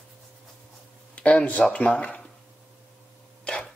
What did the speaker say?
En zat maar.